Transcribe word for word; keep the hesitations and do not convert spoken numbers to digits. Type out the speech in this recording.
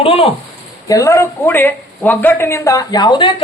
ಎಲ್ಲರೂ ಕೂಡಿ ಒಗ್ಗಟ್ಟಿನಿಂದ ಯಾವುದೇ.